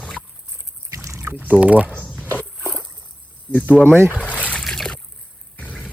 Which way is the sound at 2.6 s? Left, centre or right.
Right.